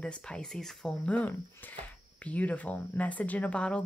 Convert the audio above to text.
This Pisces full moon. Beautiful message in a bottle.